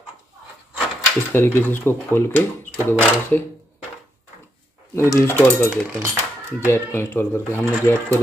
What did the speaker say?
इस तरीके से इसको खोल के इसको दोबारा से इंस्टॉल कर देते हैं। जेट को इंस्टॉल करके हमने जेट को।